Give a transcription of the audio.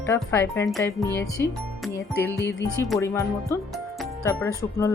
একটা fry pan type নিয়েছি, নিয়ে তেল দিয়ে দিয়েছি পরিমাণ মতন। তারপরে শুকনো।